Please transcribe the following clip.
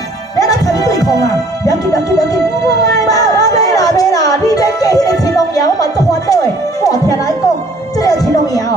你按怎参伊对抗啊？不要紧，不要紧，不要紧。袂啦袂啦，你欲嫁彼个秦王爷，我嘛足烦恼的。我听人讲，这个秦王爷哦。